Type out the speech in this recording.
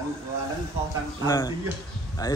អាហ្នឹងខុសតាំងដើមទី។